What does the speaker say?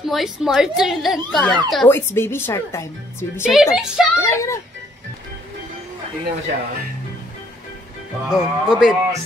More smarter than Tata. Oh, it's Baby Shark time. It's Baby Shark Baby time. Shark! Tingnan mo siya, oh. Go, go, babe.